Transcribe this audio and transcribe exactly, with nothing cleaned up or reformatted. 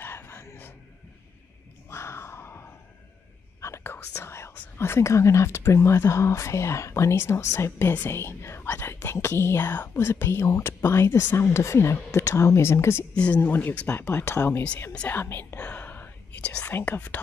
Heavens. Wow. And of course tiles. I think I'm going to have to bring my other half here when he's not so busy. I don't think he uh, was appealed by the sound of, you know, the tile museum, because this isn't what you expect by a tile museum, is it? I mean, you just think of